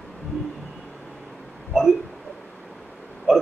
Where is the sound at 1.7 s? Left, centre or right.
Centre.